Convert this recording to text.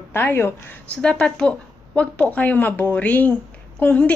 Tayo. So, dapat po, wag po kayo maboring. Kung hindi